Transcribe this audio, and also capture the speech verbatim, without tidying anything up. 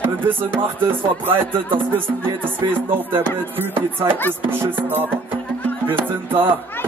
Wenn Wissen Macht ist verbreitet, das Wissen jedes Wesen auf der Welt fühlt, die Zeit ist beschissen, aber wir sind da.